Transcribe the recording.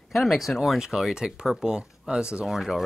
Kind of makes an orange color. You take purple, well, this is orange already.